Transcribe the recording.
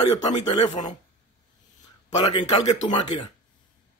Está mi teléfono para que encargues tu máquina.